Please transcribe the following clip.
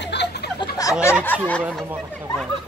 Mga itsura ng mga kasama.